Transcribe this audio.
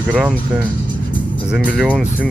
Гранте за 1 700 000.